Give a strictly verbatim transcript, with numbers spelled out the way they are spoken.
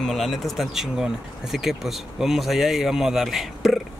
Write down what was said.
La neta están chingones. Así que pues vamos allá y vamos a darle. Prr.